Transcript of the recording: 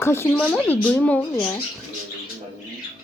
Kaşınmana da doyum olmuyor.